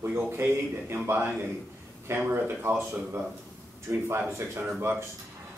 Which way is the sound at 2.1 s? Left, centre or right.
Right.